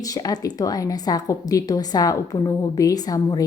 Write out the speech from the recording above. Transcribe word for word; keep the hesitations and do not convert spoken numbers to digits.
At ito ay nasakop dito sa Opunohu Bay sa Moorea.